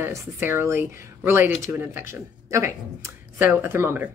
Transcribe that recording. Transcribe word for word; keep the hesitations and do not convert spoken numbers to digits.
Necessarily related to an infection. Okay, so a thermometer.